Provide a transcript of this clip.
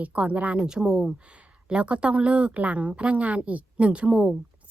ก่อนเวลา 1 ชั่วโมง แล้วก็ต้องเลิกหลังพนักงานอีก 1 ชั่วโมง